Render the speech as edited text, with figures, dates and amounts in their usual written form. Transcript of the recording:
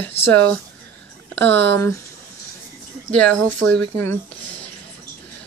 So, yeah, hopefully we can.